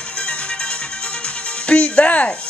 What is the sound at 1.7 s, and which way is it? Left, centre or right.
Speech, left.